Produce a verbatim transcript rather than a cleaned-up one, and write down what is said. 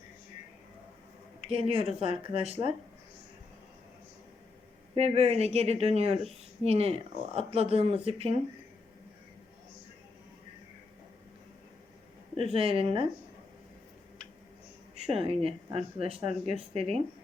Geliyoruz arkadaşlar. Ve böyle geri dönüyoruz. Yine atladığımız ipin üzerinden şöyle arkadaşlar göstereyim.